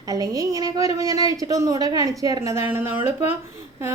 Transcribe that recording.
അല്ലെങ്കിൽ ഇങ്ങനെയൊക്കെ വരുമ്പോൾ ഞാൻ അഴിച്ചിട്ട് ഒന്നുകൂടെ കാണിച്ചു തരണതാണ്. നമ്മളിപ്പോൾ.